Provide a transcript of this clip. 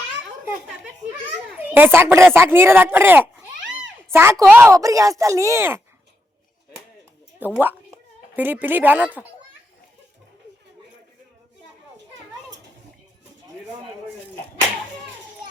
ಏ ಸಾಕ್ ಬಿಡ್ರಿ, ಸಾಕು, ನೀರದ್ ಹಾಕ್ಬಿಡ್ರಿ, ಸಾಕು. ಒಬ್ರಿಗೆ ಹಸ್ತಲ್ ನೀ. ಯವ್ವ, ಪಿಲಿ ಪಿಲಿ ಬ್ಯಾನತ್ತ.